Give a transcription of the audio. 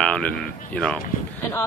And, you know. And